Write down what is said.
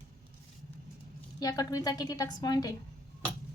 या कटोरीचा किती Tux point आहे?